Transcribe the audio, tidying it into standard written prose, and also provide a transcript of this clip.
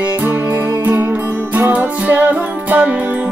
Trotz Stern und Band.